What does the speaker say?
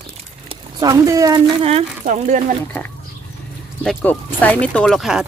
2 เดือนนะคะ2 เดือนวันนี้ค่ะ ได้กบไซส์ไม่โตหรอกค่ะ